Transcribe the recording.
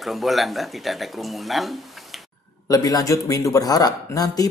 Gerombolan, tidak ada kerumunan. Lebih lanjut, Windu berharap nanti